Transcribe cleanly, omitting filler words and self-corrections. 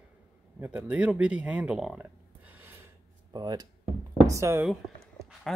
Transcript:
Got that little bitty handle on it. But, so, I